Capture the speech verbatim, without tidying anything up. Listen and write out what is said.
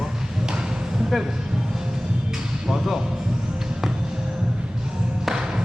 힘 빼고 와서.